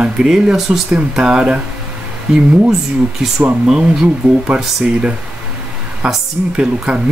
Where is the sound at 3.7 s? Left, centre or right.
Right.